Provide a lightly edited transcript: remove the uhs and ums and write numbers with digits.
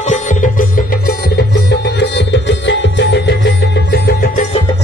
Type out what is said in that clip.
(no speech)